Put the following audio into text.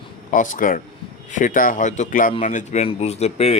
Oscar. সেটা হয়তো club management বুঝতে পেরে।